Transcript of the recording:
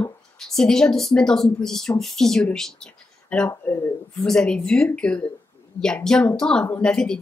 C'est déjà de se mettre dans une position physiologique. Alors, vous avez vu qu'il y a bien longtemps, on avait des